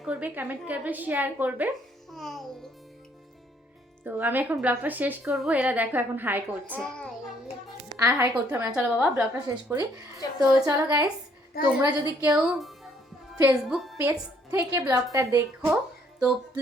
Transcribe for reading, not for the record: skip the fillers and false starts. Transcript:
করবে, কমেন্ট করবে, শেয়ার করবে। তো আমি এখন ব্লগটা শেষ করব। এরা দেখো এখন হাই করছে, আর হাই করতে হবে না। চলো বাবা, ব্লগটা শেষ করি। তো চলো গাইস, তোমরা যদি কেউ ফেসবুক পেজ থেকে ব্লগটা দেখো তো।